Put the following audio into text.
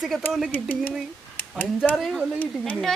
എത്ര കൊല്ലം കിട്ടിക്കുന്നത്? 5-6 കൊല്ലം കിട്ടിക്കുന്നത്.